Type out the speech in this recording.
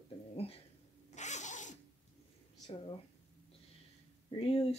Opening. So really